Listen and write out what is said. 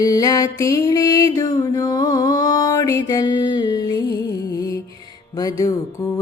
ಎಲ್ಲ ತಿಳಿದು ನೋಡಿದಲ್ಲಿ ಬದುಕುವ.